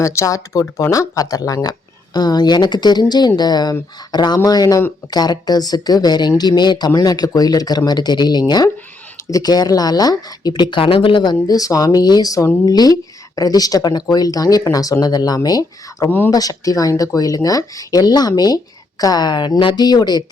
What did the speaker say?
Chart போட்டு போனால் பார்த்துடலாங்க. எனக்கு தெரிஞ்சு இந்த ராமாயணம் கேரக்டர்ஸுக்கு வேறு எங்கேயுமே தமிழ்நாட்டில் கோயில் இருக்கிற மாதிரி தெரியலைங்க. இது கேரளாவில் இப்படி கனவுல வந்து சுவாமியே சொல்லி பிரதிஷ்டை பண்ண கோயில் தாங்க இப்போ நான் சொன்னது எல்லாமே. ரொம்ப சக்தி வாய்ந்த கோயிலுங்க. எல்லாமே நதியோடைய.